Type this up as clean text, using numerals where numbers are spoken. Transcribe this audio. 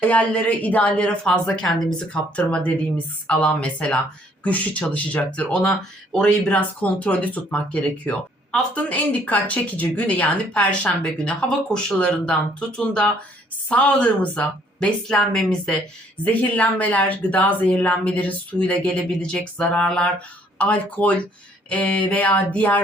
Hayallere, ideallere fazla kendimizi kaptırma dediğimiz alan mesela güçlü çalışacaktır. Orayı biraz kontrollü tutmak gerekiyor. Haftanın en dikkat çekici günü yani Perşembe günü hava koşullarından tutun da sağlığımıza, beslenmemize, zehirlenmeler, gıda zehirlenmeleri, suyla gelebilecek zararlar, alkol veya diğer